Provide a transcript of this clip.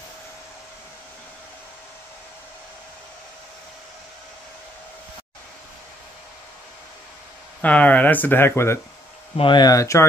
Alright, I said to heck with it. My charge.